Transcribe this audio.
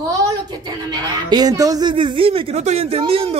Lo que usted no me da. Y entonces decime que no estoy entendiendo.